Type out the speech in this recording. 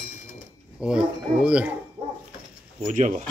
Ovaj ovdje. Odjava.